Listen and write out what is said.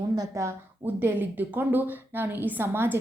ಉನ್ನತ ಹುದ್ದೆಯಲ್ಲಿದ್ದುಕೊಂಡು ನಾನು ಈ ಸಮಾಜ.